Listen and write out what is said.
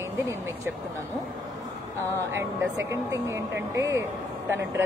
అయింది నేను మీకు చెప్తున్నాను. And second thing ఏంటంటే తన డ్రెస్.